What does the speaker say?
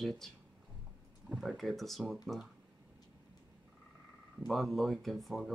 Žiť. Také je to smutné. But logic can forgo.